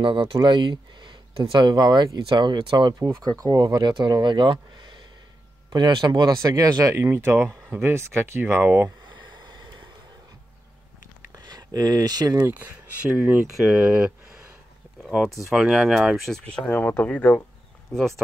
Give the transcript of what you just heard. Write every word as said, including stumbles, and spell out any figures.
Na, na tulei ten cały wałek i całe, cała połówka koła wariatorowego, ponieważ tam było na segierze i mi to wyskakiwało. Yy, silnik, silnik yy, od zwalniania i przyspieszania motowideł został.